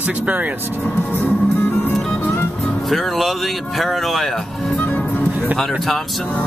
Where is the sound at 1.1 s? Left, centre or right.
Left.